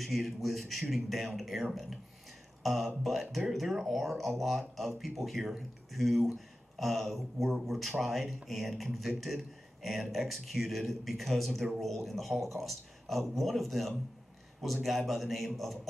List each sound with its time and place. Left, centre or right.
0.0 s a man's voice: centre